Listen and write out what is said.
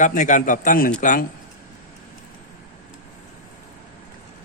ครับในการปรับตั้งหนึ่งครั้ง